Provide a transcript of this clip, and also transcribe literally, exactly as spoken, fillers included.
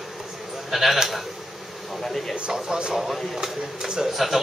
คณะหลัก ขอรายละเอียด สทศ ๆสัต